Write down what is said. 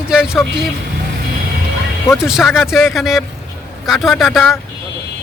যে সবজি কচুর শাক আছে, এখানে কাঠুয়া ডাঁটা।